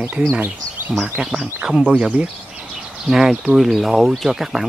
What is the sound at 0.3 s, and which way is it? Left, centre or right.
Speech, right.